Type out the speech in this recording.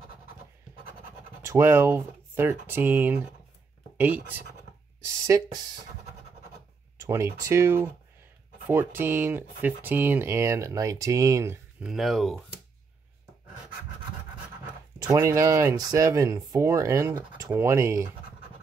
12, 13, 8, 6, 22, 14, 15, and 19. No. 29, 7, 4, and 20.